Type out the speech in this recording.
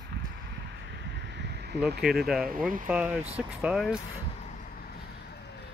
Located at 1565.